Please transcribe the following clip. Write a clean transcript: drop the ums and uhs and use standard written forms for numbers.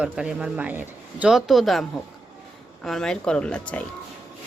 তরকারি আমার মায়ের, যত দাম হোক আমার মায়ের করলা চাই।